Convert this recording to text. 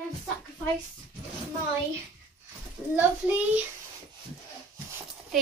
I've sacrificed my lovely